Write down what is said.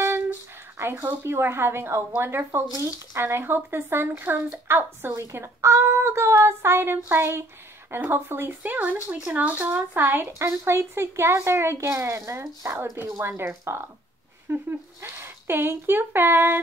I hope you are having a wonderful week, and I hope the sun comes out so we can all go outside and play. And hopefully soon we can all go outside and play together again. That would be wonderful. Thank you, friends.